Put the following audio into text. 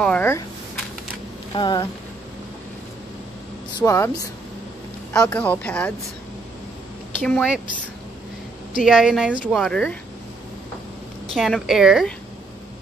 Are swabs, alcohol pads, Kimwipes, deionized water, can of air.